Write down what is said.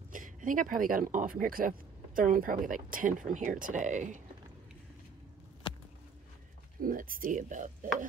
I think I probably got them all from here because I've thrown probably like 10 from here today. Let's see about the